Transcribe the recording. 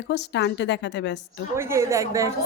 দেখো স্টান্টে দেখাতে ব্যস্ত। ওই যে দেখ দেখ।